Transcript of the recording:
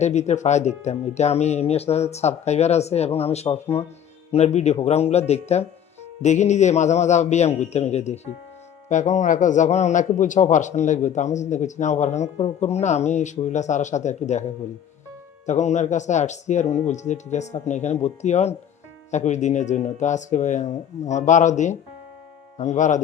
এর ভিতরে প্রায় দেখতাম। এটা আমি এমনি সাবস্ক্রাইবার আছে এবং আমি সবসময় ওনার ভিডিও প্রোগ্রামগুলো দেখতাম, দেখি নিজে মাঝে মাঝে আবার ব্যায়াম করতাম এটা দেখি। তো এখন যখন ওনাকে বলছে অপারেশন লাগবে, তো আমি চিন্তা করছি না অপারেশন করব না, আমি শহীদুল্লাহ স্যারের সাথে একটু দেখা করি। তখন ওনার কাছে আসছি আর উনি বলছে যে ঠিক আছে আপনি এখানে ভর্তি হন 21 দিনের জন্য। তো আজকে আমার 12 দিন, আমি 12।